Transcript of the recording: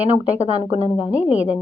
ఒకటే కదా అనుకున్నాను, కానీ లేదండి.